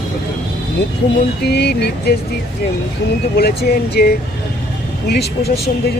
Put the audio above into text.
মুখ্যমন্ত্রী নির্দেশ দিচ্ছে, মুখ্যমন্ত্রী বলেছেন যে পুলিশ প্রশাসন।